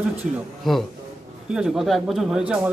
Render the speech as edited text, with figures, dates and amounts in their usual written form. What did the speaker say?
ছিল, ঠিক আছে, গত এক বছর হয়েছে আমাদের।